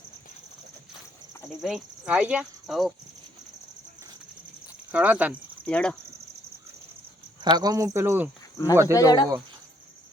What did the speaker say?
અરે ભાઈ. આવી ગયા? હો. ચડો તન. લડો. હા, હું પેલું વધે દઉં.